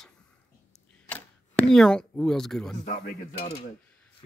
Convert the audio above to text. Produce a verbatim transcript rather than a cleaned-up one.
Ooh, that was a good one. Stop making sound effects.